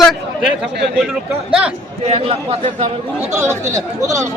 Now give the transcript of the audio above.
না। 1 লাখ 5।